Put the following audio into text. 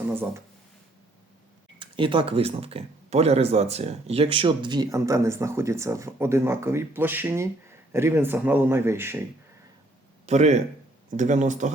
Назад. І так, висновки. Поляризація. Якщо дві антени знаходяться в одинаковій площині, рівень сигналу найвищий. При 90